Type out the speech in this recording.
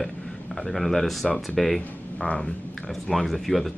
They're gonna let us out today, as long as a few other